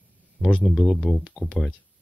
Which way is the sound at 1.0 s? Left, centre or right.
Left.